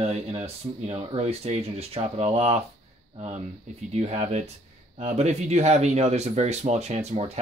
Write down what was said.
In a early stage and just chop it all off if you do have it. But if you do have it, there's a very small chance of mortality.